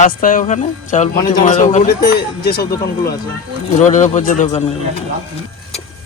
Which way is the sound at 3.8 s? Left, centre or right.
Centre.